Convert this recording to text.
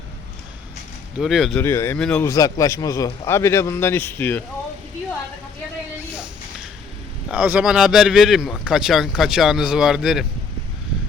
Duruyor duruyor. Emin ol uzaklaşmaz o. Abi de bundan istiyor. O gidiyor artık kapıya da eğleniyor. Ha, o zaman haber veririm. Kaçağınız var derim.